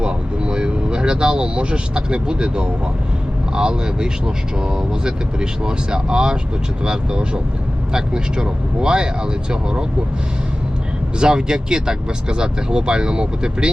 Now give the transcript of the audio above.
Думаю, виглядало, може ж так не буде довго. Але вийшло, що возити прийшлося аж до 4 жовтня. Так не щороку буває, але цього року завдяки, так би сказати, глобальному потеплінню.